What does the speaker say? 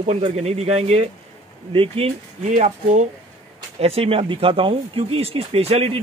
Open करके नहीं दिखाएंगे, लेकिन ये आपको ऐसे ही मैं आप दिखाता हूँ क्योंकि इसकी स्पेशलिटी।